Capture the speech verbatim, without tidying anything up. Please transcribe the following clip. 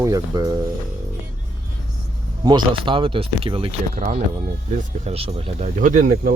Якби можна ставити ось такі великі екрани, вони, в принципі, хорошо виглядають. Годинник на.